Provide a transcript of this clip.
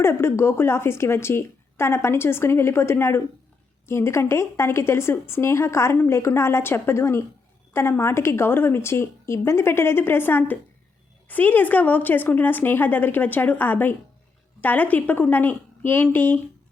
అప్పుడప్పుడు గోకుల్ ఆఫీస్కి వచ్చి తన పని చూసుకుని వెళ్ళిపోతున్నాడు. ఎందుకంటే తనకి తెలుసు స్నేహ కారణం లేకుండా అలా చెప్పదు అని. తన మాటకి గౌరవం ఇచ్చి ఇబ్బంది పెట్టలేదు ప్రశాంత్. సీరియస్గా వర్క్ చేసుకుంటున్న స్నేహ దగ్గరికి వచ్చాడు అభయ్. తల తిప్పకుండానే ఏంటి?